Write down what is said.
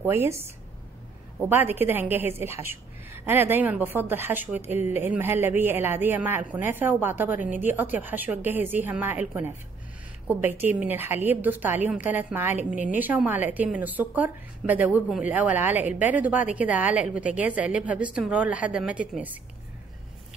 كويس. وبعد كده هنجهز الحشو. أنا دايما بفضل حشوة المهلبية العادية مع الكنافة، وبعتبر ان دي أطيب حشوة تجهزيها مع الكنافة. كوبايتين من الحليب ضفت عليهم 3 معالق من النشا ومعلقتين من السكر، بدوبهم الأول على البارد وبعد كده على البوتاجاز اقلبها باستمرار لحد ما تتماسك.